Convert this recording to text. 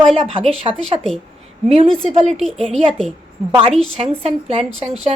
কয়লা ভাগের সাথে সাথে মিউনিসিপ্যালিটি এরিয়াতে বাড়ি sanction, plan sanction.